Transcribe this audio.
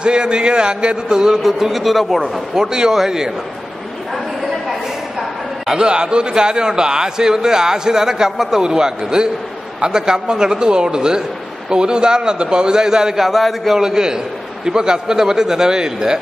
ஆசையை நீங்கள் அங்கேருந்து தூக்கி தூரம் போடணும், போட்டு யோகா செய்யணும். அது ஒரு காரியம் உண்டு. ஆசை வந்து ஆசை தானே கர்மத்தை உருவாக்குது. அந்த கர்மம் கடந்து ஓடுது. இப்போ ஒரு உதாரணம், இப்போ இதாக இருக்குது, அதாக இருக்குது. அவளுக்கு இப்போ ஹஸ்பண்டை பற்றி நினைவே இல்லை.